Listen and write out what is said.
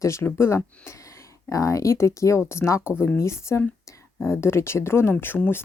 Теж любила. І таке от знакове місце. До речі, дроном чомусь.